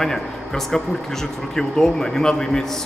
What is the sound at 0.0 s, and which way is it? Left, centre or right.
Speech, centre.